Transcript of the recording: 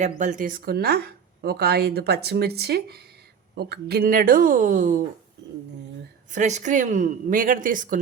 రెబ్బలు తీసుకున్న, ఒక 5 పచ్చిమిర్చి, ఒక గిన్నెడు ఫ్రెష్ క్రీమ్ మీగడ తీసుకున్నా.